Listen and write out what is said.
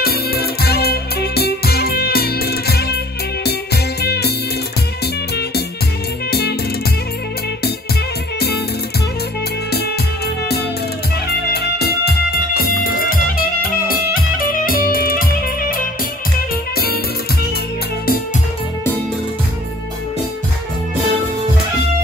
(no speech)